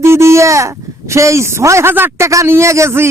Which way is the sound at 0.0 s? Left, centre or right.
Right.